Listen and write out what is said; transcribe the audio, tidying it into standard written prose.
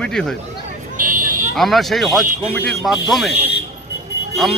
Committee হয়েছে। আমরা সেই হজ কমিটির মাধ্যমে।